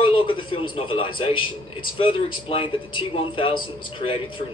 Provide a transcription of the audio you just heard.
Prologue of the film's novelisation, it's further explained that the T-1000 was created through